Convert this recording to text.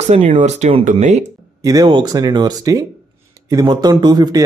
వోక్సెన్ university ఉంటుంది. ఇదే వోక్సెన్ university. ఇది మొత్తం 250